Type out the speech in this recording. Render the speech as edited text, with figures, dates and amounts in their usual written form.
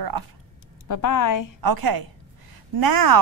Off. Bye-bye. Okay. Now.